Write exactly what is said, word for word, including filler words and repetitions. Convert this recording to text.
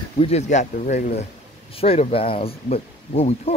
We just got the regular Schrader valves, but what we put.